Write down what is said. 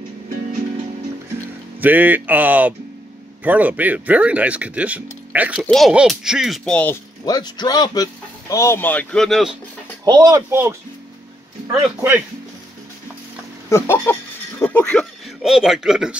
They, part of the base, very nice condition. Excellent. Whoa, whoa, cheese balls. Let's drop it. Oh my goodness. Hold on, folks. Earthquake. Oh, God. Oh my goodness.